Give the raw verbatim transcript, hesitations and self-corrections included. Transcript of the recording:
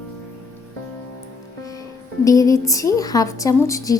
দিয়ে দিচ্ছি হাফ চামচ জিরে।